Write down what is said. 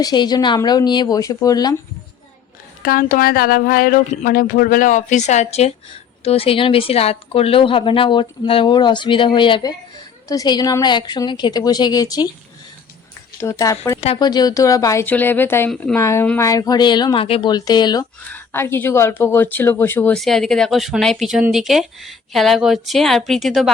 সেই জন্য আমরাও নিয়ে বসে পড়লাম, কারণ তোমার দাদা ভাইয়েরও মানে ভোরবেলা অফিস আছে, তো সেই জন্য বেশি রাত করলেও হবে না, ওর অসুবিধা হয়ে যাবে। তো সেই জন্য আমরা একসঙ্গে খেতে বসে গেছি। তো তারপর যেহেতু ওরা বাড়ি চলে যাবে, তাই মায়ের ঘরে এলো, মাকে বলতে এলো, আর কিছু গল্প করছিলো বসে বসে। এদিকে দেখো সোনাই পিছন দিকে খেলা করছে, আর প্রীতি তো।